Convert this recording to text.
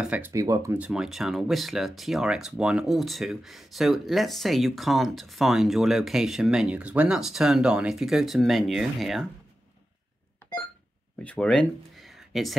FXB, welcome to my channel, Whistler TRX1 or 2. So let's say you can't find your location menu, because when that's turned on, if you go to menu here, which we're in, it